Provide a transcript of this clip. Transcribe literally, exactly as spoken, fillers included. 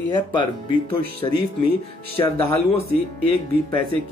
है, पर बीथो शरीफ में श्रद्धालुओं से एक भी पैसे की।